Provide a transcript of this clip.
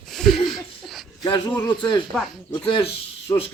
Кажу ж, оце ж, що ж.